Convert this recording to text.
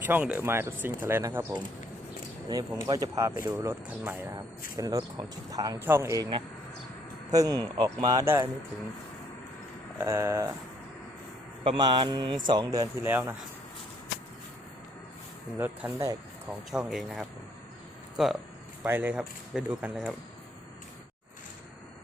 ช่องเดอะไมล์รถซิ่งไทยแลนด์นะครับผม วันนี้ผมก็จะพาไปดูรถคันใหม่นะครับ เป็นรถของทางช่องเองนะ เพิ่งออกมาได้ไม่ถึง ประมาณ 2 เดือนที่แล้วนะ เป็นรถคันแรกของช่องเองนะครับผม ก็ไปเลยครับ ไปดูกันเลยครับ